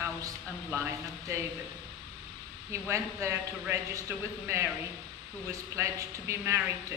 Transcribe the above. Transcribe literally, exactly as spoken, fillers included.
House and line of David. He went there to register with Mary, who was pledged to be married to